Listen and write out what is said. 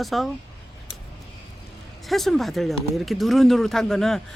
새순 받으려고 이렇게 누릇누릇한 거는.